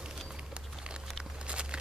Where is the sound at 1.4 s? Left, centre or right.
Right.